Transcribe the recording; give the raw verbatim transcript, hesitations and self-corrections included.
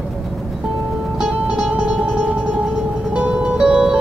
(no speech)